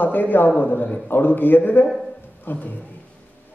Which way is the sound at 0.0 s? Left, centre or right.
Left.